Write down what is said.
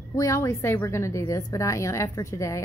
We always say we're going to do this, but I am, after today,